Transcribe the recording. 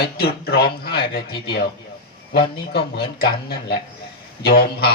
หยุดร้องไห้เลยทีเดียว วันนี้ก็เหมือนกันนั่นแหละ โยมหา